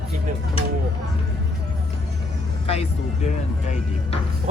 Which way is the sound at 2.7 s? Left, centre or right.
Left.